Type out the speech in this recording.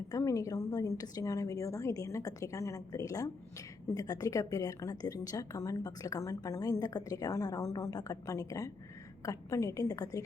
வணக்கம். இன்றைக்கி ரொம்ப இன்ட்ரெஸ்டிங்கான வீடியோ தான். இது என்ன கத்திரிக்காய்னு எனக்கு தெரியல. இந்த கத்திரிக்காய் பேர் யாருக்கானா தெரிஞ்சால் கமெண்ட் பாக்ஸில் கமெண்ட் பண்ணுங்கள். இந்த கத்திரிக்காவை நான் ரவுண்ட் ரவுண்டாக கட் பண்ணிக்கிறேன். கட் பண்ணிவிட்டு இந்த கத்திரிக்காய்.